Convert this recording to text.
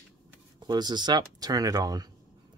Close this up, turn it on.